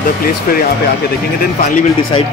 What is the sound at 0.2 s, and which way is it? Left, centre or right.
Speech, left.